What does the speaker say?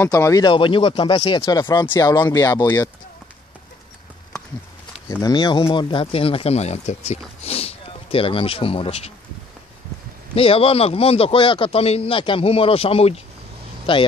Mondtam a videóban, nyugodtan beszélhetsz vele franciául, Angliából jött. Ebben mi a humor? De hát én nekem nagyon tetszik. Tényleg nem is humoros. Néha vannak, mondok olyanokat, ami nekem humoros, amúgy teljesen.